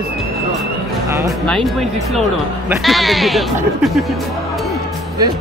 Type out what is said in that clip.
9.6ல ஓடுவான்.